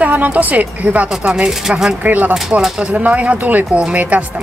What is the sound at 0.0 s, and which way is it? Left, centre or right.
Speech, right.